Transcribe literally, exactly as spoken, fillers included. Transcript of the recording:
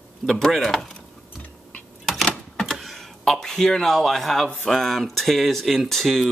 The Brita. Up here now I have um, Tay's into.